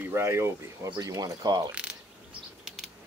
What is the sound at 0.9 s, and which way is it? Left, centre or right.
Speech, right.